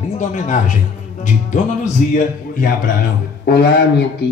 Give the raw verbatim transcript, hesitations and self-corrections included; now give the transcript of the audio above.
Linda homenagem de Dona Luzia e Abraão. Olá, minha tia.